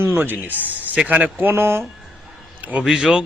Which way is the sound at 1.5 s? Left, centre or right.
Right.